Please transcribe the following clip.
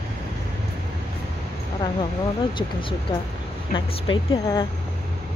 Orang Hongkong tuh juga suka naik sepeda.